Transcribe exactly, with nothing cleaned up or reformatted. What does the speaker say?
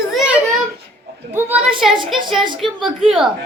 Kızıyorum. Bu bana şaşkın şaşkın bakıyor.